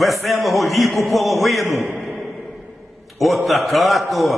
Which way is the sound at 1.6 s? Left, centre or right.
Left.